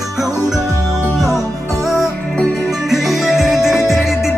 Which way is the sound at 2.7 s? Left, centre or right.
Centre.